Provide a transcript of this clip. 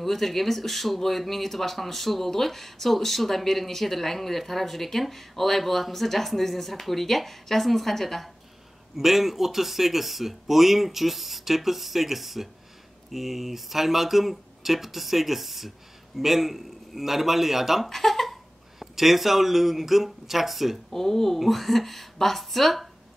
Өтірік емес, 3 жыл бойы, мен ютуб ашқаныма 3 жыл болды ғой, сол 3 жылдан бері неше түрлі әңгімелер тарап жүр екен. Олай болатын болса, жасын өзінен сұрап көрейік, иә. Жасыңыз қаншада? Мен 38, бойым 178, салмағым 78. Мен нормальный адам. Денсаулығым жақсы. О, бастысы.